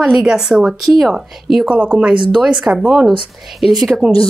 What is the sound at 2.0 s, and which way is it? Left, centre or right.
Speech, centre.